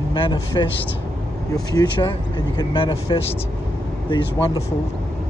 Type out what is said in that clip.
Manifest your future, and you can manifest these wonderful